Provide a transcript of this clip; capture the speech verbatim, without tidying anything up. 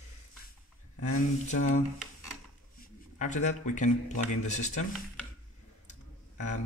And uh, after that we can plug in the system. Um,